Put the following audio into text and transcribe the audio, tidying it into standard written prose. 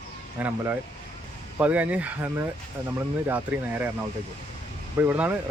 അങ്ങനെ അമ്പലവയൽ. അപ്പോൾ അത് കഴിഞ്ഞ് അന്ന് നമ്മളിന്ന് രാത്രി നേരെ എറണാകുളത്തേക്ക് പോകും. അപ്പോൾ ഇവിടെ നിന്നാണ്.